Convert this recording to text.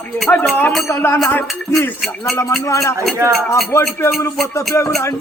అయ్యో ముసలానా, నీ చల్ల మన్వాడ, ఆ బోటి పేగులు బొత్త పేగులు.